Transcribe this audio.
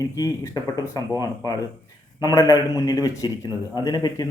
എനിക്ക് ഇഷ്ടപ്പെട്ടൊരു സംഭവമാണ് ഇപ്പോൾ ആൾ നമ്മുടെ എല്ലാവരുടെയും മുന്നിൽ വെച്ചിരിക്കുന്നത്. അതിനെപ്പറ്റി.